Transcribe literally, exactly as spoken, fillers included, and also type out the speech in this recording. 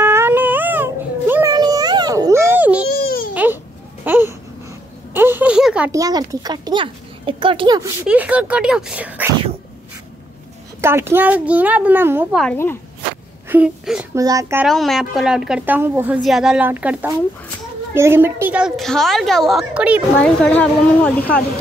नहीं माने नहीं नहीं काटियाँ करती, काटियाँ काटियाँ काटियाँ काटियाँ की ना। अब मैं मुंह पाड़ देना। मजाक कर रहा हूँ मैं, आपको लाड करता हूँ, बहुत ज़्यादा लाड करता हूँ। ये देखिए मिट्टी का हाल क्या हुआ, कड़ी भाई थोड़ा आपको माहौल दिखा देता।